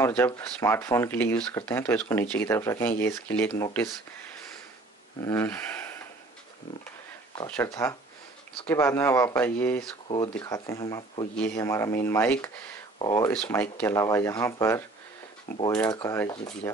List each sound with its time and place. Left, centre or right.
0.0 s speech: centre
5.2 s a sound: centre
7.4 s speech: centre